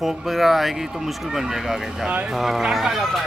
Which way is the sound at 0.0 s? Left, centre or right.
Centre.